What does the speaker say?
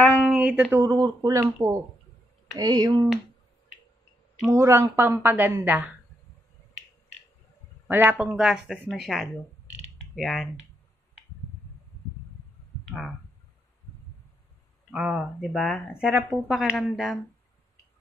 Ang ituturo ko lang po ay yung murang pampaganda. Wala pong gastos masyado. Yan. Ah. Oh, 'di ba? Sarap po pakiramdam.